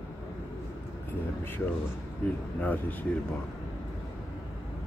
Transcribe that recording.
70 oldu. Bir nasi sirban.